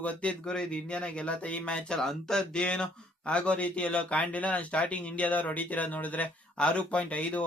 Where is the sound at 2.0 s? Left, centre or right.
Centre.